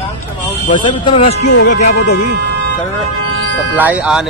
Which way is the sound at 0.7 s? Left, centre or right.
Centre.